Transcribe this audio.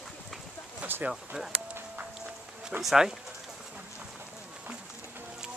That's the alphabet. What you say?